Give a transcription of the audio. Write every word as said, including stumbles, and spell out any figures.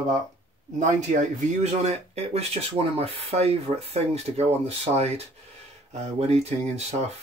About ninety-eight views on it. It was just one of my favourite things to go on the side uh, when eating in South.